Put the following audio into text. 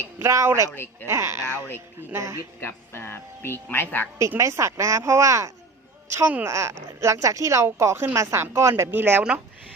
ราวเหล็ก ราวเหล็กที่จะยึดกับ ปีกไม้สัก ปีกไม้สักนะคะเพราะว่า ช่องหลังจากที่เราก่อขึ้นมา3ก้อนแบบนี้แล้วเนาะ